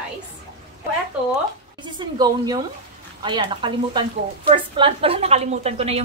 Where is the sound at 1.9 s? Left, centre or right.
Centre.